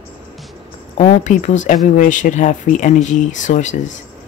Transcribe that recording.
All peoples everywhere should have free energy sources.